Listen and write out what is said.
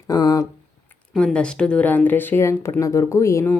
ಒಂದಷ್ಟು ದೂರ ಅಂದರೆ ಶ್ರೀರಂಗಪಟ್ಟಣದವರೆಗೂ ಏನೂ.